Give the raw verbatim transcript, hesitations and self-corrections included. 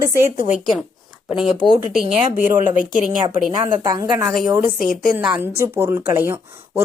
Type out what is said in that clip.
சேர்த்து வைக்கணும். இப்போ நீங்கள் போட்டுட்டீங்க, பீரோவில் வைக்கிறீங்க அப்படின்னா அந்த தங்க நகையோடு சேர்த்து இந்த அஞ்சு பொருட்களையும் ஒரு.